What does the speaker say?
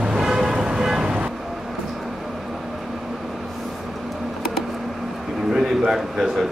You can really go back and piss out.